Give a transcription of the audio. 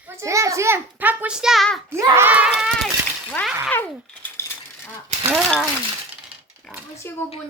그냥 지금 바꾸시자. 와! 45분.